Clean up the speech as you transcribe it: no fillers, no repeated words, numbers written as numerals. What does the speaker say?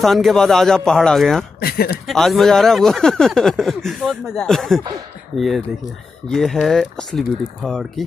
राजस्थान के बाद आज आप पहाड़ आ गए हैं, आज मजा आ रहा है आपको? बहुत मजा आ रहा है। ये देखिए, ये है असली ब्यूटी पहाड़ की।